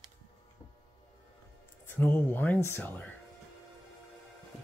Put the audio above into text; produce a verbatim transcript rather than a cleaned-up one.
It's an old wine cellar.